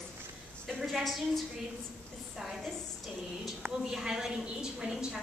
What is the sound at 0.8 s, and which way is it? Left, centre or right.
Speech, centre.